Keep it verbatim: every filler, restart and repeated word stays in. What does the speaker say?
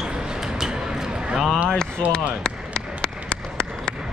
Nice one.